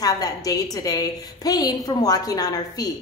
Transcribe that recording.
Have that day-to-day pain from walking on our feet.